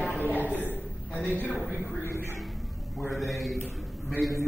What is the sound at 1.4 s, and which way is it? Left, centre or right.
Speech, left.